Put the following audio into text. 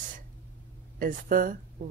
Is the